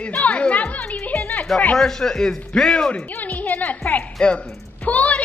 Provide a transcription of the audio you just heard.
No, it's not. We don't even hear nothing The pressure is building. You don't even hear nothing cracking. Elton. Pull.